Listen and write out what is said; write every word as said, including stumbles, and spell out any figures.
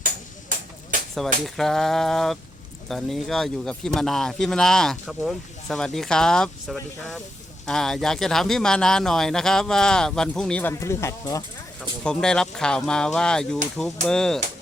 สวัสดีครับ ตอนนี้ก็อยู่กับพี่มานา พี่มานา ครับผม สวัสดีครับ สวัสดีครับ อ่าอยากจะถามพี่มานาหน่อยนะครับ ว่าวันพรุ่งนี้วันพฤหัสเนาะ ครับผม ผมได้รับข่าวมาว่ายูทูบเบอร์